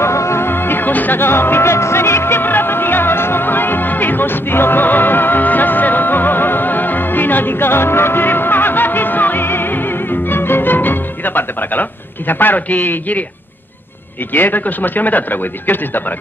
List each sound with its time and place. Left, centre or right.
0.0 s music: left
14.3 s speech: left